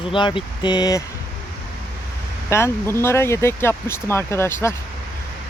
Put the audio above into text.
Kuzular bitti. Ben bunlara yedek yapmıştım arkadaşlar.